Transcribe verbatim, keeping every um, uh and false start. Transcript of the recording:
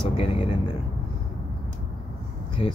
Getting it in there. Okay.